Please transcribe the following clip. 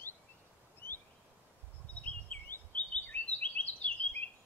(no speech)